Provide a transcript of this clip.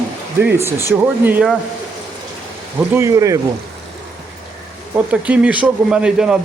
Дивіться, сьогодні я годую рибу. От такий мішок у мене йде на